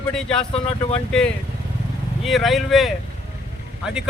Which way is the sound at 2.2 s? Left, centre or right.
Centre.